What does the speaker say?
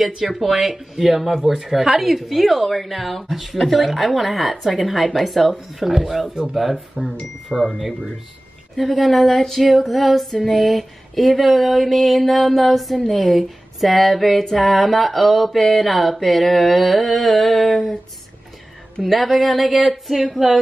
Gets your point. Yeah, my voice cracked. How do you feel right now? I feel like I want a hat so I can hide myself from the world. I feel bad for our neighbors. Never gonna let you close to me, even though you mean the most to me. So every time I open up, it hurts. I'm never gonna get too close.